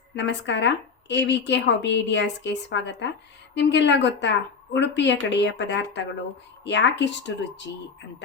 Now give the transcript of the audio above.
ನಮಸ್ಕಾರ, AVK hobby ಐಡಿಯಾಸ್ಗೆ ಸ್ವಾಗತ. ನಿಮಗೆಲ್ಲ ಗೊತ್ತಾ ಉಡುಪಿಯ ಕಡೆಯ ಪದಾರ್ಥಗಳು ಯಾಕಿಷ್ಟು ರುಚಿ ಅಂತ?